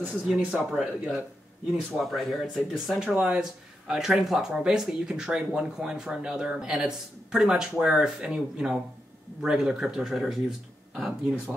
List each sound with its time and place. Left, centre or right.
0.0 s speech: centre
0.4 s speech: centre